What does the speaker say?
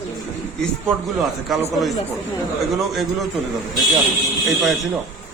স্পটগুলো আছে, কালো কালো স্পট, এগুলো চলে যাবে। দেখে আসুন, এই পায়ে ছিল।